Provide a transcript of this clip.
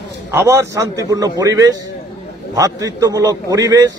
আবার শান্তিপূর্ণ পরিবেশ, ভ্রাতৃত্বমূলক পরিবেশ।